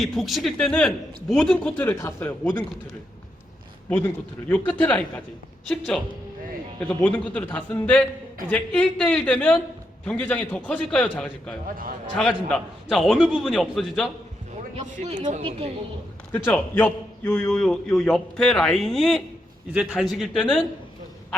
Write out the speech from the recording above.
복식일 때는 모든 코트를 다 써요. 모든 코트를. 모든 코트를. 요 끝에 라인까지. 쉽죠? 네. 그래서 모든 코트를 다 쓰는데 이제 1대1 되면 경기장이 더 커질까요? 작아질까요? 작아진다. 자, 어느 부분이 없어지죠? 옆 밑에. 그쵸? 요 옆에 라인이 이제 단식일 때는.